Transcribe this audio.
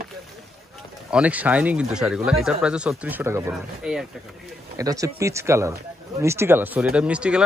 অনেক শাইনিং কিন্তু শাড়িগুলো। এটার প্রাইস 3600 টাকা পড়বে। এই একটা কালার। এটা হচ্ছে পিচ কালার, মিষ্টি কালার, সরি এটা মিষ্টি কালার।